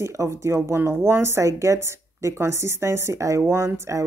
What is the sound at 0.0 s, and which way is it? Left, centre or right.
Speech, right.